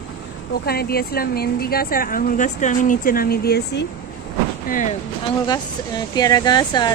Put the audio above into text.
ওখানে দিয়েছিলাম মেহেন্দি গাছ, আর আঙুর গাছটা আমি নিচে নামিয়ে দিয়েছি। হ্যাঁ, আঙুর গাছ, পেয়ারা গাছ আর।